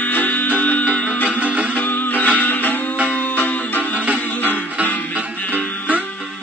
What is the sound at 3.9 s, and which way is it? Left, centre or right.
Music, right.